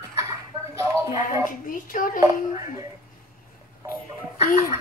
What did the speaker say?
Now should be starting.